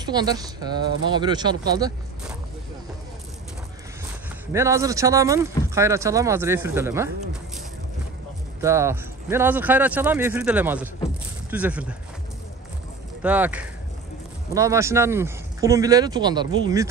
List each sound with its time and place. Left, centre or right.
0.0 s speech: centre
4.5 s speech: centre
8.5 s speech: centre
13.2 s speech: centre